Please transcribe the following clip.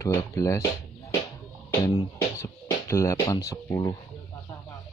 12 dan 8 10.